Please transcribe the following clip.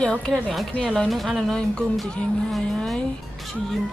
OK អ្នកទាំងអស់គ្នាឥឡូវហ្នឹង eyeliner ខ្ញុំគូមកជាខាងហើយហើយព្យាយាម។